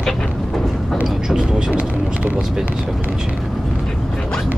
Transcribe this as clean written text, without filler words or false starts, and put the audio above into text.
Ну, что 180, у него 125 здесь ограничение.